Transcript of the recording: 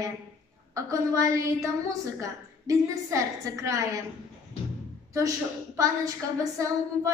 А конвалії та музика бідне серце крає. Тож паночка веселому.